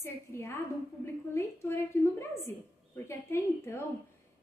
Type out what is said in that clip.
Ser criado um público leitor aqui no Brasil, porque até então